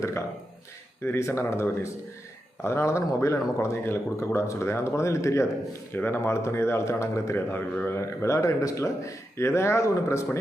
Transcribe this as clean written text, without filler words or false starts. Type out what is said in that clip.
இருக்காங்க. இது ரீசெண்டாக நடந்த ஒரு நியூஸ். அதனால தான் மொபைலை நம்ம குழந்தைங்க கையில் கொடுக்கக்கூடாதுன்னு சொல்கிறது. அந்த குழந்தைங்களுக்கு தெரியாது எதை நம்ம அழுத்தணும் எதை அழுத்த வேணாங்கிறது தெரியாது. அது விளையாடுற இன்ட்ரெஸ்ட்டில் எதையாவது ஒன்று ப்ரெஸ் பண்ணி.